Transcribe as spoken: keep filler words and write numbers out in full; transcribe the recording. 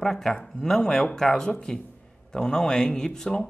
para cá. Não é o caso aqui. Então, não é em Y.